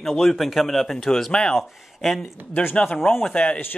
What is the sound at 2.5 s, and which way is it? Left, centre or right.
Speech, left.